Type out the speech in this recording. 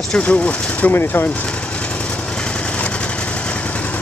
Too many times.